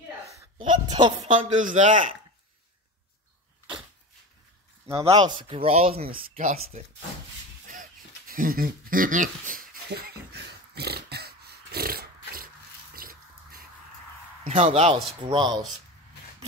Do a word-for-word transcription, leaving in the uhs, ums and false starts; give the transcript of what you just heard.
What the fuck is that? Now that was gross and disgusting. Now that was gross.